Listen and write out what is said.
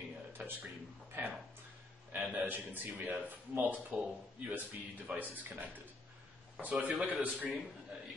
A touchscreen panel. And as you can see, we have multiple USB devices connected. So if you look at the screen, you